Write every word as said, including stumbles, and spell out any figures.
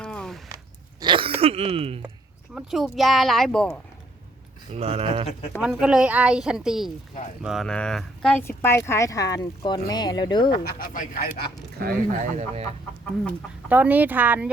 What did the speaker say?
อืม มันสูบยาหลายบ่อ บ่นะ มันก็เลยไอชันตี บ่นะ ใกล้สิไปขายทานก่อนแม่แล้วเด้อ ไปขายทาง ขายขายแต่แม่ อืมตอนนี้ทาน